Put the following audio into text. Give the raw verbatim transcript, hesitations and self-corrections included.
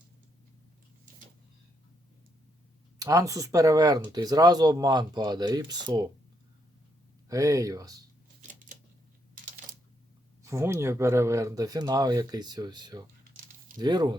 Ансус перевернутий, зразу обман падає, і псо. Ейвас. Вуньо перевернута, фінал якийсь ось. Дві руни.